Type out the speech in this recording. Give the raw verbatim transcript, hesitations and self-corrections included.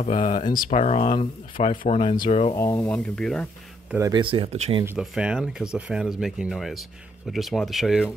Uh, Inspiron five four nine zero all-in-one computer that I basically have to change the fan because the fan is making noise. So I just wanted to show you.